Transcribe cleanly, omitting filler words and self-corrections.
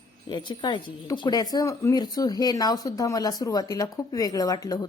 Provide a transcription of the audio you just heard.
याची काळजी घ्यायची. तुकड्याचं मिरचू हे नाव सुद्धा मला सुरुवातीला खूप वेगळं वाटलं होतं.